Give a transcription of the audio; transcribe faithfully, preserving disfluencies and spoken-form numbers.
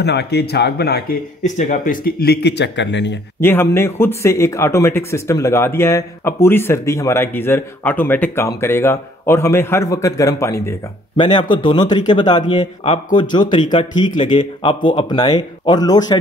बना के, झाग बना के इस जगह पे इसकी लीकेज चेक कर लेनी है। ये हमने खुद से एक ऑटोमेटिक सिस्टम लगा दिया है। अब पूरी सर्दी हमारा गीजर ऑटोमेटिक काम करेगा और हमें हर वक्त गर्म पानी देगा। मैंने आपको दोनों तरीके बता दिए, आपको जो तरीका ठीक लगे आप वो अपनाएं और लोड।